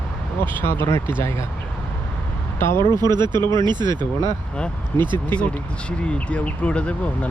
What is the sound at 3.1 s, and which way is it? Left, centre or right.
Speech, right.